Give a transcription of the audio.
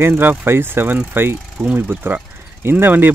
Mahindra 575 Bhoomiputra. இந்த வண்டியை.